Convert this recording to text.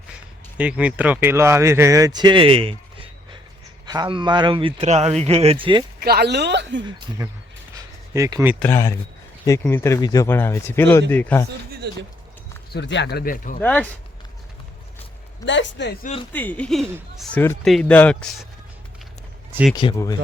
એક મિત્રો પેલો આવી રહ્યો છે. હા, મારો મિત્ર આવી ગયો છે. કાલુ. એક મિત્ર આવ્યો, એક મિત્ર બીજો પણ આવે છે, પેલો દેખા. સુરતી જોજો. સુરતી આગળ બેઠો. દક્ષ. દક્ષ નહીં, સુરતી. સુરતી, દક્ષ, જે કેવું હોય.